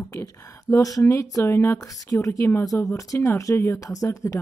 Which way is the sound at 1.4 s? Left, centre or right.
Left.